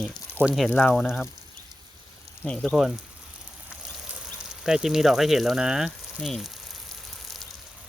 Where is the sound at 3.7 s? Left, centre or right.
Centre.